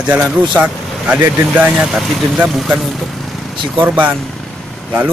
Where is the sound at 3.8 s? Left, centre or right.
Right.